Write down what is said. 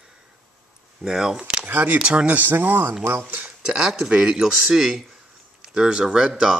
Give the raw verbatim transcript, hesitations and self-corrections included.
Now, how do you turn this thing on? Well, to activate it, you'll see there's a red dot.